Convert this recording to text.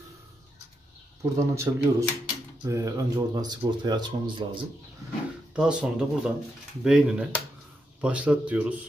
Buradan açabiliyoruz. Önce oradan sigortayı açmamız lazım. Daha sonra da buradan beynine başlat diyoruz.